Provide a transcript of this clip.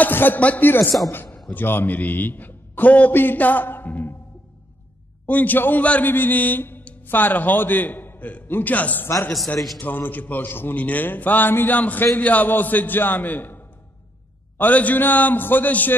خدمت می‌رسم. کجا می‌ری؟ کابینه. اون که اونور می‌بینی فرهاده. اون که از فرق سرش تا نوک پاش خونینه. فهمیدم خیلی حواست جمعه. آره جونم خودشه.